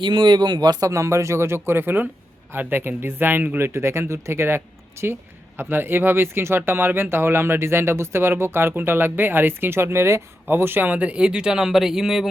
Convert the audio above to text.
Imo এবং WhatsApp নাম্বারে যোগাযোগ করে ফেলুন। আর দেখেন ডিজাইনগুলো একটু দেখেন, দূর থেকে দেখছি। আপনার এভাবে স্ক্রিনশটটা মারবেন, তাহলে আমরা ডিজাইনটা বুঝতে পারবো কার কোনটা লাগবে। আর স্ক্রিনশট মেরে অবশ্যই আমাদের এই দুইটা নাম্বারে ইমো এবং